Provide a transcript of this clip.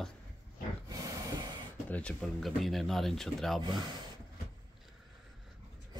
Trece pe lângă mine, n-are nicio treabă.